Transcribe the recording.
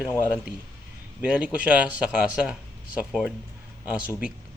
Ng warranty. Binalik ko siya sa kasa, sa Ford Subic.